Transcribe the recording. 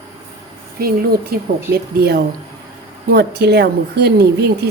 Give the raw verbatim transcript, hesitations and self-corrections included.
วิ่งรูดที่หกเม็ดเดียว งวดที่แล้วเมื่อคืนนี้วิ่งที่